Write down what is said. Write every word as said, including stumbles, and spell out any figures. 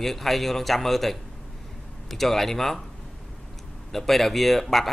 យើងហើយយើងរងចាំមើលទៅយើងចូលកន្លែងនេះមកដល់ពេលដែលវាបាត់។